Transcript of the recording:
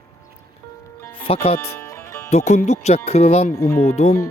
Fakat dokundukça kırılan umudum.